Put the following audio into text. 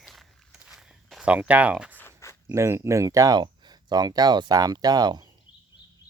สองเจ้า หนึ่งเจ้าสองเจ้าสามเจ้า